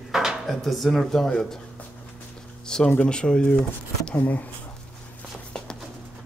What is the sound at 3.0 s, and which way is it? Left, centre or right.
Speech, centre.